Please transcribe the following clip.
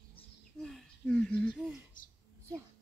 Угу. Все.